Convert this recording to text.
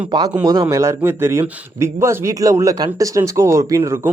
பார்க்கும்போது நம்ம எல்லாருக்குமே தெரியும், பிக் பாஸ் வீட்டில் உள்ள கண்டஸ்டன்ஸ்க்கும் ஒரு ஒப்பீனியன் இருக்கும்.